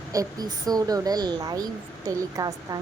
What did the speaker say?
எபிசோடோட live telecast தான்.